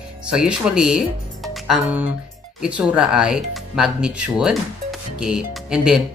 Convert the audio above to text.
So usually, ang itsura ay magnitude, okay, and then